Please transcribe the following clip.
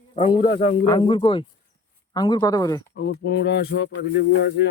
আঙ্গুর আছে, আঙ্গুর আছে। আঙ্গুর কই? আঙ্গুর কত করে? আঙ্গুর 15 টাকা সব, পাতিলেবু আছে।